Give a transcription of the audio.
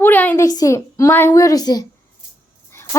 পুরে আমি দেখছি মায় হুয়ে রইছে।